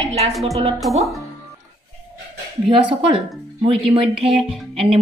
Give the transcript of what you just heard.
Glass বটলত থ'ব। ভিউৱাৰ্ছসকল, মোৰ ইতিমধ্যে।